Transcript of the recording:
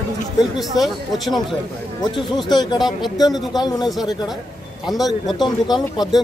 పిలిపిస్తే వచ్చినాం సార్. వచ్చి చూస్తే ఇక్కడ 18 దుకాణాలు ఉన్నాయి సార్. ఇక్కడ అందరి మొత్తం దుకాణాలు 18.